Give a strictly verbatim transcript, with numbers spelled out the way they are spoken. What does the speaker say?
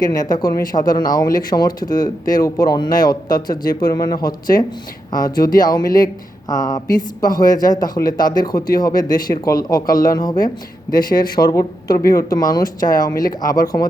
নেতাকর্মী, সাধারণ আওয়ামী লীগ সমর্থকদের উপর অন্যায় অত্যাচার যে পরিমাণে হচ্ছে, যদি আওয়ামী লীগ পিছপা হয়ে যায় তাহলে তাদের ক্ষতি হবে, দেশের অকল্যাণ হবে। দেশের সর্বত্র বৃহত্তর মানুষ চায় আওয়ামী লীগ আবার ক্ষমতা।